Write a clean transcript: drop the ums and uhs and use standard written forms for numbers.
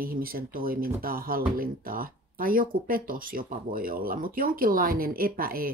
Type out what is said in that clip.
Ihmisen toimintaa, hallintaa tai joku petos jopa voi olla, mutta jonkinlainen.